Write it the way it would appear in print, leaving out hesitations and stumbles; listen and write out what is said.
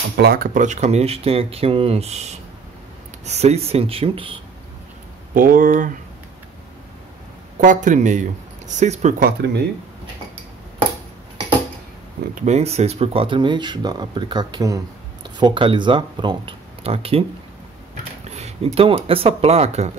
A placa praticamente tem aqui uns 6 centímetros por 4,5. 6 por 4,5. Muito bem, 6 por 4,5. Deixa eu aplicar aqui um... focalizar, pronto, tá aqui. Então, essa placa,